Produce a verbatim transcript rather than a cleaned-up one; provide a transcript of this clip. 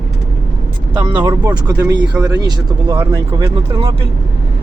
Там на горбочку, де ми їхали раніше, то було гарненько видно Тернопіль.